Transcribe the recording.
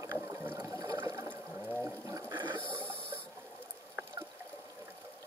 (no speech)